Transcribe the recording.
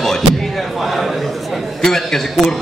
Vagy. Következik.